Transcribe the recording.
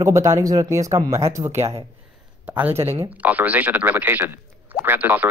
को बताने की जरूरत नहीं है इसका महत्व क्या है, तो आगे चलेंगे। Authorization and revocation. Granted.